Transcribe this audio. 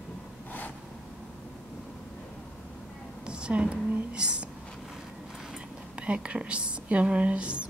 Sideways and backwards, yours.